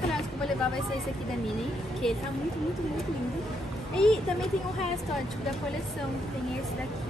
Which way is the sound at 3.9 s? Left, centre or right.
Centre.